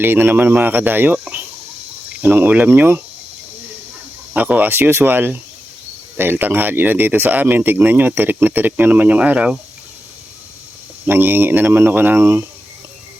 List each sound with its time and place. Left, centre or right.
0.0 s speech: right
2.2 s speech: right
2.6 s speech: right
4.4 s speech: right
4.7 s speech: right
11.0 s speech: right